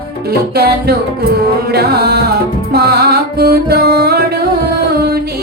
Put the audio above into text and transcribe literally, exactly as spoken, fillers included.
ఇకను కూడా మాకు తోడు.